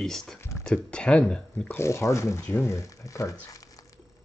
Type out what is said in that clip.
East to 10, Mecole Hardman Jr. That card's